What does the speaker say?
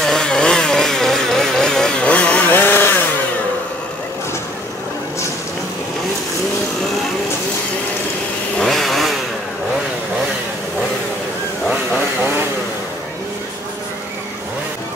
(no speech)